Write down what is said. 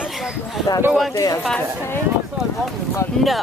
We're walking the 5K. No.